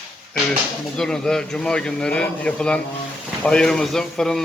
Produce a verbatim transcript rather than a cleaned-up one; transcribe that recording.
Evet, Mudurnu'da Cuma günleri yapılan hayırımızın fırın.